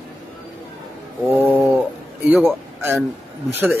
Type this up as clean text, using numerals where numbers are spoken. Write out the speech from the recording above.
Oo iyagoo bulshada.